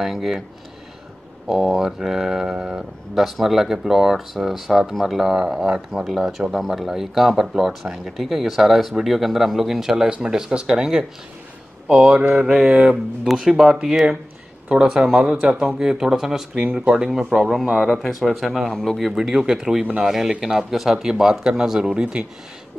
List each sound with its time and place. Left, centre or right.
0.0 s speech: centre
1.5 s speech: centre
10.0 s speech: centre
12.2 s mantra: right
12.5 s speech: centre
16.7 s speech: centre
17.4 s speech: centre
19.1 s speech: centre